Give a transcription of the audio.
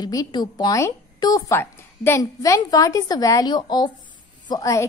Be 2.25. Then what is the value of